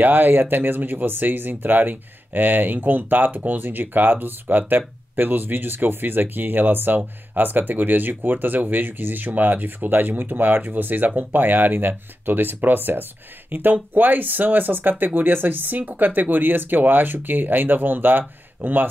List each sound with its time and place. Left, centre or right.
0.0 s speech: right